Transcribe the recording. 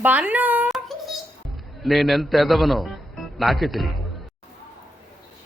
Bun. నేనెంత ఎదవనో నాకే తెలియదు.